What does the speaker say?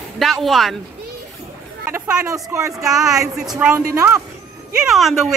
That one. The final scores, guys, it's rounding up. You know, on the way.